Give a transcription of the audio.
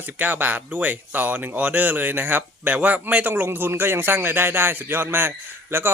99 บาทด้วยต่อ 1 ออเดอร์เลยนะครับ แบบว่าไม่ต้องลงทุนก็ยังสร้างรายได้ได้สุดยอดมาก แล้วก็